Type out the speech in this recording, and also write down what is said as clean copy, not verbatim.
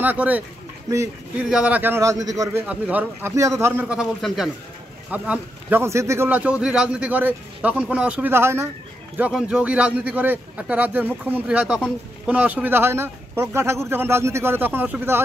না করে আপনি পীরজাদারা কেন রাজনীতি করবে? আপনি এত ধর্মের কথা বলছেন কেন? যখন সিদ্দিকুল্লাহ চৌধুরী রাজনীতি করে তখন কোনো অসুবিধা হয় না, যখন যোগী রাজনীতি করে একটা রাজ্যের মুখ্যমন্ত্রী হয় তখন কোনো অসুবিধা হয় না, প্রজ্ঞা ঠাকুর যখন রাজনীতি করে তখন অসুবিধা হয়।